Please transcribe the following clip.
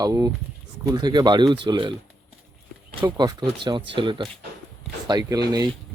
বাবু school থেকে বাড়িও চলে এলো। খুব কষ্ট হচ্ছে আমার ছেলেটা, সাইকেল নেই।